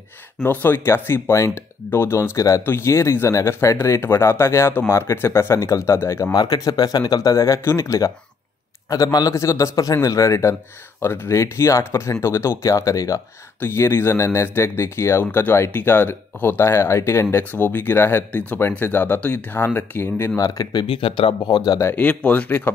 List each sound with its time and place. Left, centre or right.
0.4 s speech: left
2.3 s speech: left
2.6 s speech: left
6.3 s speech: left
13.6 s speech: left
20.3 s speech: left
20.8 s speech: left
21.9 s speech: centre